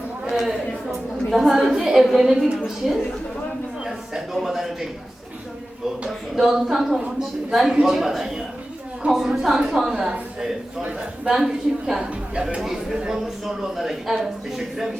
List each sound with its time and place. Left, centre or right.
0.3 s a sound: centre
2.0 s speech: centre
4.4 s speech: centre
6.3 s speech: centre
12.3 s speech: centre
13.2 s speech: centre